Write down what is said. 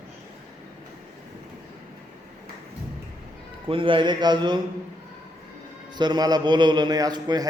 कोणी राहिले का अजून? सर मला बोलवलं नाही असं कोणी?